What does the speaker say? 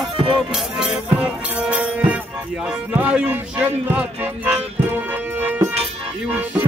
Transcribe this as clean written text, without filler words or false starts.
Я знаю, женатый не и.